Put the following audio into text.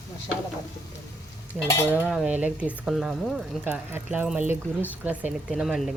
మసాలా పట్టిద్దండి. ఇలా బుధవారం వేలేకి తీసుకున్నాము. ఇంకా ఎట్లాగో మళ్ళీ గురు శుక్ర శని తినమండి.